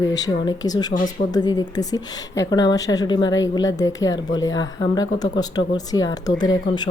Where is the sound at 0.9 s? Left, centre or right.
Left.